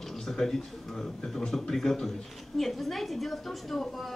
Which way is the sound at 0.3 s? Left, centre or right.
Centre.